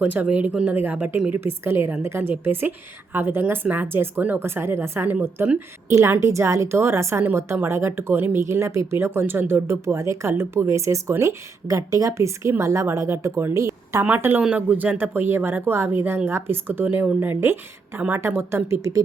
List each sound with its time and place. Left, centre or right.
0.0 s speech: right
1.3 s speech: right
4.4 s speech: right
6.1 s speech: right
8.4 s speech: right
9.8 s speech: right
11.2 s a woman's voice: right
14.2 s speech: right
14.5 s speech: right
14.9 s speech: right